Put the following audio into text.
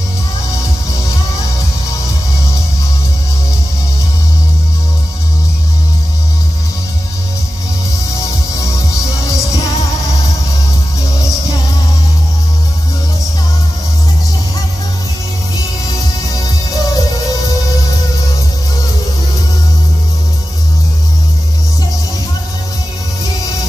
Such a heavenly view.